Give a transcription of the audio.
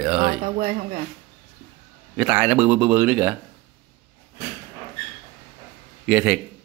Ơi. Coi quê không kìa. Cái tay nó bự bự bự bự nữa kìa. Ghê thiệt.